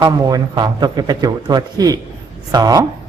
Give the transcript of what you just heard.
ข้อมูลของตัวเก็บประจุตัวที่ 2